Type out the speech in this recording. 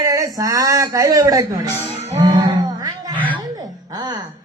ಸಾಕಾಗಿ ಹೋಗ್ಬಿಡೈತ್ ನೋಡಿ. ಓ, ಹಂಗ ನಿಂದು? ಹಾ.